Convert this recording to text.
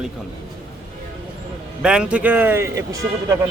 লিখন। ব্যাংক থেকে 2100 কোটি টাকা।